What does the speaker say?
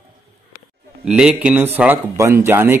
लेकिन सड़क बन जाने।